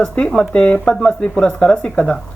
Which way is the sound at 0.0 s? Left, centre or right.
Centre.